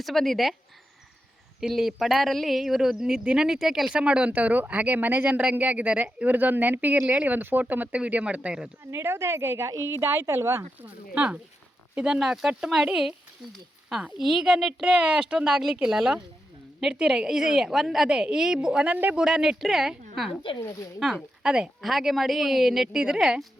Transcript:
ಬಂದಿದೆ. ಇಲ್ಲಿ ಪಡಾರಲ್ಲಿ ಇವರು ದಿನನಿತ್ಯ ಕೆಲಸ ಮಾಡುವಂಥವ್ರು, ಹಾಗೆ ಮನೆ ಜನರಂಗೆ ಆಗಿದ್ದಾರೆ. ಇವ್ರದ್ದೊಂದು ನೆನಪಿಗಿರ್ಲಿ ಹೇಳಿ ಒಂದು ಫೋಟೋ ಮತ್ತು ವಿಡಿಯೋ ಮಾಡ್ತಾ ಇರೋದು. ನೆಡೋದು ಹೇಗೆ ಈಗ? ಇದಾಯ್ತಲ್ವಾ? ಹಾಂ, ಇದನ್ನು ಕಟ್ ಮಾಡಿ. ಹಾಂ, ಈಗ ನೆಟ್ಟರೆ ಅಷ್ಟೊಂದು ಆಗ್ಲಿಕ್ಕಿಲ್ಲ ಅಲ್ವಾ? ನೆಡ್ತೀರಾ ಈಗ? ಇದು ಒಂದು ಅದೇ ಈ ಒಂದೊಂದೇ ಬುಡ ನೆಟ್ಟರೆ, ಹಾಂ ಹಾಂ ಅದೇ ಹಾಗೆ ಮಾಡಿ ನೆಟ್ಟಿದ್ರೆ.